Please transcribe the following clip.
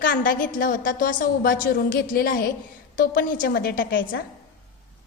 कांदा घेतला होता तो असा उभा चिरून घेतलेला आहे, तो पण ह्याच्यामध्ये टाकायचा.